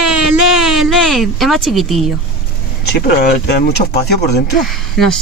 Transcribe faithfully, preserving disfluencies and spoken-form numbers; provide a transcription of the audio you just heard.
Le, le. Es más chiquitillo. Sí, pero hay mucho espacio por dentro. No.